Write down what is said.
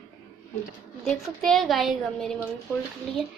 देख सकते हैं गाइस, अब मेरी मम्मी फोल्ड कर ली है।